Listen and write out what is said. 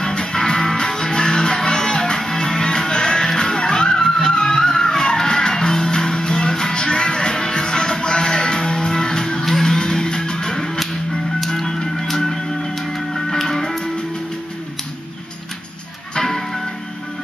(no speech)